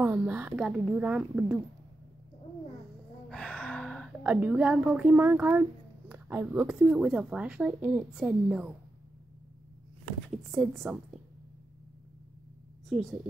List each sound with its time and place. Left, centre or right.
0.0 s a woman's voice: centre
3.3 s a woman's voice: centre
10.5 s a woman's voice: centre
12.9 s a woman's voice: centre